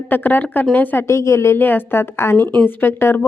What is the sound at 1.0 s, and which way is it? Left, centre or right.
A woman's voice, left.